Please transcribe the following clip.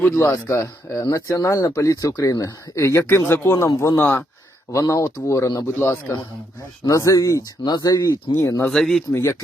Будь ласка, Національна поліція України. Яким законом вона утворена, будь ласка? Орган виконавчої Назовіть, назовіть, ні, назовіть мені, яким.